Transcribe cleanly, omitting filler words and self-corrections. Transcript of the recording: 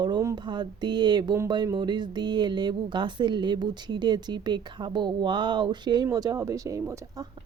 গরম ভাত দিয়ে বোম্বাই মরিচ দিয়ে লেবু, গাছের লেবু ছিঁড়ে চিপে খাবো। ওয়াও, সেই মজা হবে, সেই মজা। আহা।